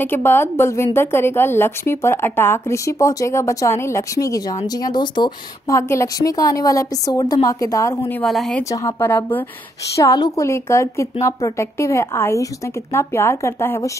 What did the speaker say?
के बाद बलविंदर करेगा लक्ष्मी पर अटैक, ऋषि पहुंचेगा बचाने लक्ष्मी की जान। जी हां दोस्तों, भाग्य लक्ष्मी का आने वाला एपिसोड धमाकेदार होने वाला है, जहां पर अब शालू को लेकर कितना प्रोटेक्टिव है आयुष, उसने कितना प्यार करता है वो।